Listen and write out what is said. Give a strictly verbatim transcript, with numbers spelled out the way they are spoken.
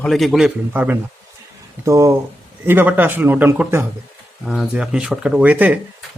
হলে গিয়ে গুলিয়ে ফেলবেন, পারবেন না। তো এই ব্যাপারটা আসলে নোট ডাউন করতে হবে যে আপনি শর্টকাট ওয়েতে।